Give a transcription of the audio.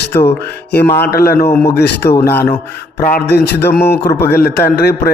ఈ మాటలను ముగిస్తూ ఉన్నాను. ప్రార్థించుదము. కృపగల తండ్రి,